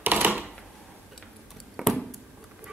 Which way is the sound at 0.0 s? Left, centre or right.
Right.